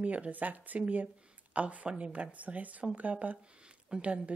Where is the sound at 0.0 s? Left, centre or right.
Right.